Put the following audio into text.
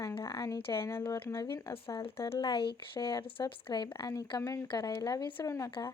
सांगा आणि चॅनलवर नवीन असाल तर like, share, subscribe आणि कमेंट करायला विसरू नका.